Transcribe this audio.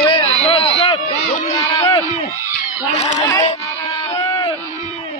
Stop, stop.